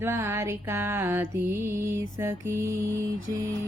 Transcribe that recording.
દ્વારિકાધીશ કી જય.